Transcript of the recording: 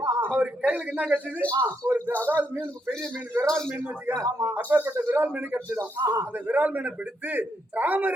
அவருக்கு கையில என்ன கிடைச்சது? ஒரு அதாவது மீன், பெரிய மீன், விரால் மீன் வச்சுக்க, அப்பேற்பட்ட விரால் மீன் கிடைச்சதான். அந்த விரால் மீனை பிடித்து ராமர்.